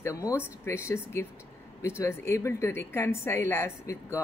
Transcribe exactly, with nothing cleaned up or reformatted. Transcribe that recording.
The most precious gift which was able to reconcile us with God.